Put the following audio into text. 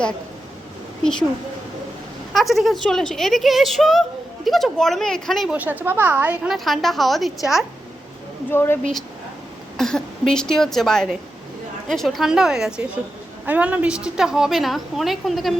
দেখ পিসু। আচ্ছা ঠিক আছে, চলে এসো, এদিকে এসো। ঠিক আছে, গরমে এখানেই বসে আছে বাবা। আয়, এখানে ঠান্ডা হাওয়া দিচ্ছে। আর জোরে বৃষ্টি হচ্ছে বাইরে, এসো, ঠান্ডা হয়ে গেছে, এসো। আমি ভাবলাম বৃষ্টিটা হবে না, অনেকক্ষণ থেকে।